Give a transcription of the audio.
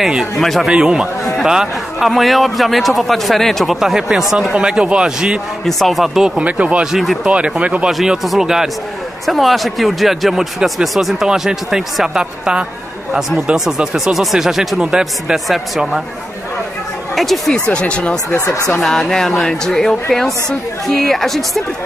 Mas já veio uma, tá? Amanhã, obviamente, eu vou estar diferente, eu vou estar repensando como é que eu vou agir em Salvador, como é que eu vou agir em Vitória, como é que eu vou agir em outros lugares. Você não acha que o dia a dia modifica as pessoas, então a gente tem que se adaptar às mudanças das pessoas, ou seja, a gente não deve se decepcionar? É difícil a gente não se decepcionar, né, Nandi? Eu penso que a gente sempre